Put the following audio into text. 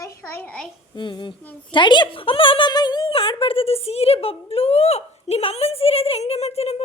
ಹ್ಞೂ ಹ್ಞೂ ತಡಿ ಅಮ್ಮ, ಅಮ್ಮ, ಅಮ್ಮ, ಹಿಂಗೆ ಮಾಡಬಾರ್ದದು ಸೀರೆ ಬಬ್ಲು. ನಿಮ್ಮ ಅಮ್ಮನ ಸೀರೆ ಆದ್ರೆ ಹೆಂಗೆ ಮಾಡ್ತೀನಿ?